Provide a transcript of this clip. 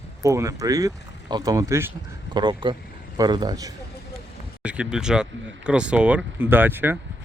Повний привід, автоматична коробка передач. Бюджетний кросовер, Dacia.